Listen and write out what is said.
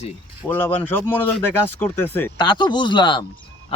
পোলাপান সব মনোযোগ দিয়ে কাজ করতেছে। তা তো বুঝলাম।